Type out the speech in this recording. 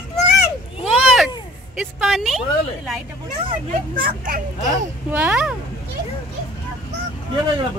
What? Is funny? Wow.